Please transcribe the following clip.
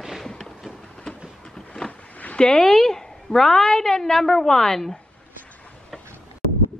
Day ride number 1.